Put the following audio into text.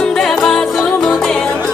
Deva Zulu.